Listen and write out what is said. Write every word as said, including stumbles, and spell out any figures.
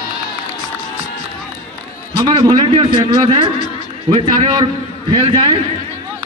हमारे वॉलंटियर से अनुरोध है वे चारों ओर फैल जाए।